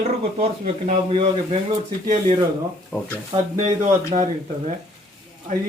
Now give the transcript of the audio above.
ಎಲ್ರಿಗೂ ತೋರಿಸ್ಬೇಕು. ನಾವು ಇವಾಗ ಬೆಂಗಳೂರು ಸಿಟಿಯಲ್ಲಿ ಇರೋದು. 15, 16 ಇರ್ತವೆ.